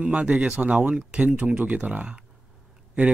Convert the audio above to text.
햄마드에게서 나온 겐 종족이더라.